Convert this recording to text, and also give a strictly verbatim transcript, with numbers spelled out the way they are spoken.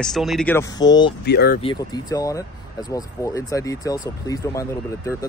I still need to get a full ve- or vehicle detail on it, as well as a full inside detail, so please don't mind a little bit of dirt.